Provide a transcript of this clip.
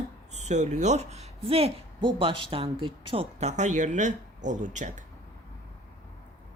söylüyor ve bu başlangıç çok da hayırlı olacak.